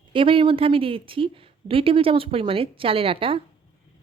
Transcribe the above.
এবার এর মধ্যে আমি দিয়ে দিচ্ছি 2 টেবিল চামচ পরিমাণে চালের আটা।